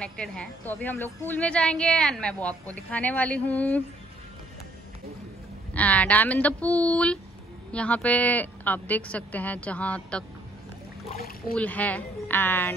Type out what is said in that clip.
Connected हैं। तो अभी हम लोग पूल में जाएंगे एंड मैं वो आपको दिखाने वाली हूँ। And I am in the pool. यहाँ पे आप देख सकते हैं जहाँ तक पूल है। एंड।